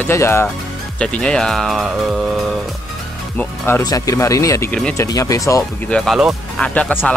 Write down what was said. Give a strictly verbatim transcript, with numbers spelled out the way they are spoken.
Aja ya jadinya ya eh, harusnya kirim hari ini ya dikirimnya jadinya besok begitu ya, kalau ada kesalahan.